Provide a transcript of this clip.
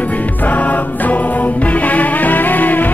Samson.